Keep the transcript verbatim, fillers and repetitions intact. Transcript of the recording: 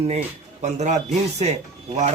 ने पंद्रह दिन से।